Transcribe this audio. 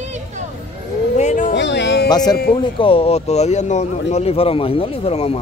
Bueno, ¿Va a ser público o todavía no lo informamos? No lo informamos.